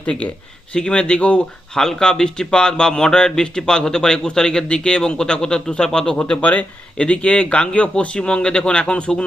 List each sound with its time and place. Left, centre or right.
0.7 s speech: left
1.7 s speech: centre